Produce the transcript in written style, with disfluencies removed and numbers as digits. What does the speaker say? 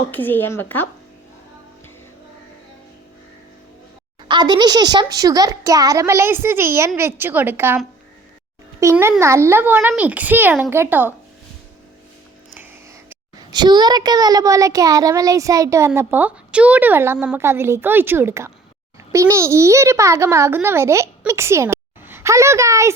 ചെയ്യാൻ വെക്കാം. അതിനുശേഷം ഷുഗർ കാരമലൈസ് ചെയ്യാൻ വെച്ച് കൊടുക്കാം. പിന്നെ നല്ലവണ്ണം മിക്സ് ചെയ്യണം കേട്ടോ. ഷുഗറൊക്കെ നല്ലപോലെ കാരമലൈസ് ആയിട്ട് വന്നപ്പോൾ ചൂടുവെള്ളം നമുക്കതിലേക്ക് ഒഴിച്ചു കൊടുക്കാം. പിന്നെ ഈ ഒരു പാകമാകുന്നവരെ മിക്സ് ചെയ്യണം. Hello guys.